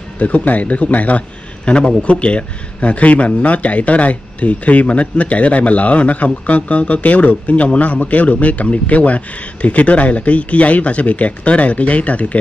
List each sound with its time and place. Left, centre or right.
0.2 s a man's voice: left
1.7 s a man's voice: left